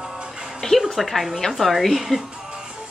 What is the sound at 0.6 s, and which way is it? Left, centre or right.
Music, centre.